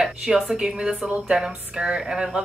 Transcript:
She also gave me this little denim skirt, and I love